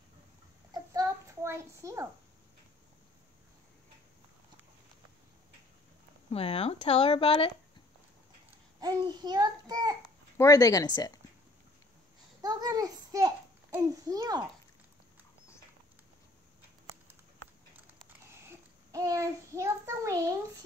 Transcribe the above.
It's up right here. Well, tell her about it. And here's the... Where are they going to sit? They're going to sit in here. And here's the wings.